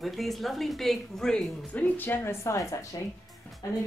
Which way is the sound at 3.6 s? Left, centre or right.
Left.